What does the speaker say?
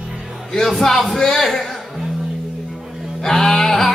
If I fail, I